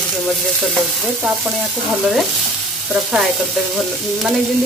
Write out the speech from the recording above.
ମଝିରେ ମଝିରେ ଚଲାଉଥିବେ। ତ ଆପଣ ୟାକୁ ଭଲରେ ପୁରା ଫ୍ରାଏ କରିଦେବେ, ଭଲ ମାନେ ଯେମିତି।